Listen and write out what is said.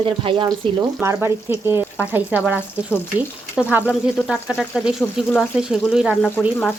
ভাইয়া আনছিল, মার বাড়ির থেকে পাঠাইছে আবার আজকে সবজি। তো ভাবলাম যেহেতু টাটকা টাটকা যে সবজিগুলো আছে সেগুলোই রান্না করি। মাছ।